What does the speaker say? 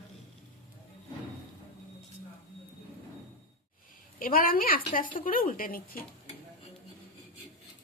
এবার আমি আস্তে আস্তে করে উল্টে নিচ্ছি।